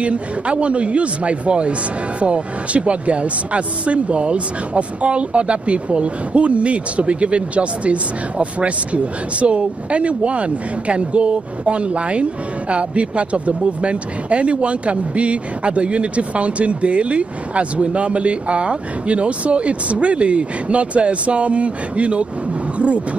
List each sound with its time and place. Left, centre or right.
0.0 s speech: right